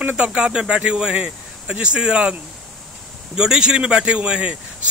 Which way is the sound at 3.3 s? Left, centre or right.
Centre.